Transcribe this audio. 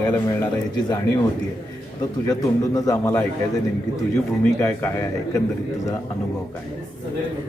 बघायला मिळणार आहे ह्याची जाणीव होती. तर तुझ्या तोंडूनच आम्हाला ऐकायचं आहे, नेमकी तुझी भूमिका काय आहे, एकंदरीत तुझा अनुभव काय आहे?